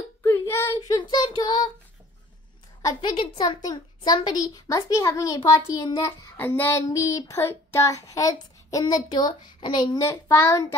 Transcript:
Recreation Center. I figured somebody must be having a party in there, and then we poked our heads in the door and I found